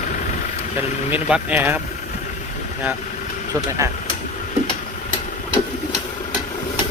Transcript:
เป็นมินิบัสแอร์ครับ นะฮะชุดในแอร์